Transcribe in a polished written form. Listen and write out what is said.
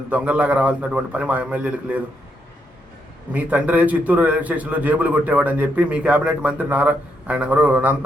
దొంగల్లాగా రావాల్సినటువంటి పని మా ఎమ్మెల్యేలకు లేదు. మీ తండ్రి చిత్తూరు రైల్వే స్టేషన్లో జేబులు కొట్టేవాడు అని చెప్పి మీ క్యాబినెట్ మంత్రి ఆయన ఎవరు?